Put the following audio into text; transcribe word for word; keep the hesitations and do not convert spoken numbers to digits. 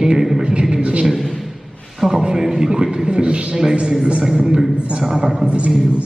Gave him a kick in the chin. Coughing, he quickly finished lacing the second boot and sat back on his heels.